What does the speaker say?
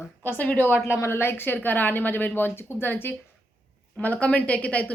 कसा व्हिडिओ वाटला मला लाईक, शेअर करा. आणि माझ्या बहीण भावांची खूप जणांची मला कमेंट आहे की ताई.